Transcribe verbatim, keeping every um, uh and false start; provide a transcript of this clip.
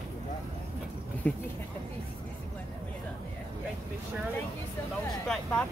Yeah, he's, he's the one that was on there. Thank you, Miss Shirley. Thank you so much. Long as you back by.